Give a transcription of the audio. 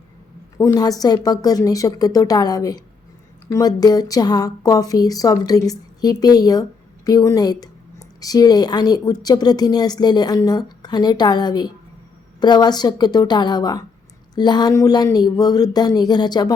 उन्हात स्वयंपाक करणे शक्यतो टाळावे. मद्य, चहा, coffee, soft drinks ही पेय पिऊ नयेत. शिळे आणि उच्च प्रथिने असलेले अन्न खाणे टाळावे. प्रवास शक्यतो टाळावा. लहान मुलांनी व वृद्धांनी घराच्या.